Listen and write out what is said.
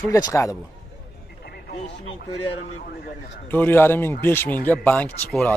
Pulga chiqadi bu? 5000, 4,5 ming puli borga chiqadi. 4,5 ming, 5 mingga bank chiqaveradi.